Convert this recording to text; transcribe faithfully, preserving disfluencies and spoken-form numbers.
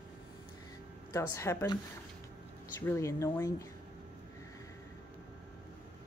It does happen. It's really annoying.